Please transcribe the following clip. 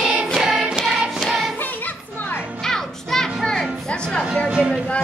Interjections. Hey, that's smart. Ouch, that hurts. That's not fair, give a guy.